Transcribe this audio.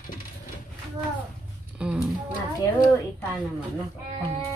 Ừ. Mà kéo ít ta là mà nó.